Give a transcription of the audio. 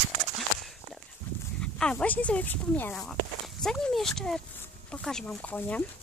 Dobra. A, właśnie sobie przypomniałam. Zanim jeszcze pokażę wam konia.